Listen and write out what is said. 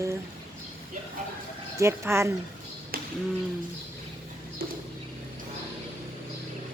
7000.